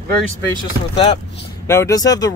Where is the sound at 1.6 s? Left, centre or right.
Centre.